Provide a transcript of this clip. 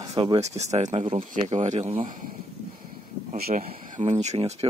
ФБСки ставить на грунт, как я говорил, но уже мы ничего не успеваем.